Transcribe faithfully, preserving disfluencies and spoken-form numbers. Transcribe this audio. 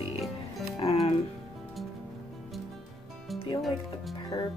Um, I feel like the purple.